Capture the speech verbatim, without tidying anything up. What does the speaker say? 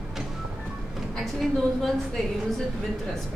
Actually, those ones they use it with respect.